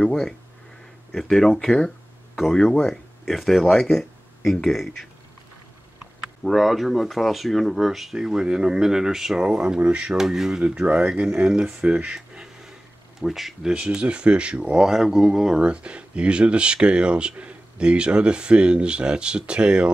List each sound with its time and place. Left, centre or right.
0.0 s speech: centre
1.3 s speech: centre
6.4 s speech: centre
10.1 s speech: centre
10.6 s speech: centre
12.2 s a sound: centre
13.2 s speech: centre
15.6 s speech: centre